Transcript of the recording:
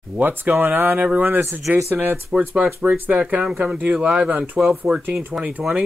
What's going on, everyone? This is Jason at SportsBoxBreaks.com coming to you live on 12/14/2020.